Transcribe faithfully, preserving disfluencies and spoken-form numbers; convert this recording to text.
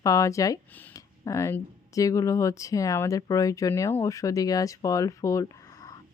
পাওয়া যায়, যেগুলো হচ্ছে আমাদের প্রয়োজনীয় ঔষধি গাছ, ফল, ফুল।